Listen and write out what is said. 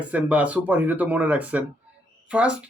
রাখছেন বা super hero তো মনে রাখছেন। ফার্স্ট।